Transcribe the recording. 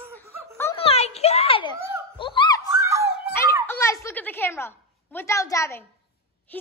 Oh my God! What? Elias, look at the camera without dabbing.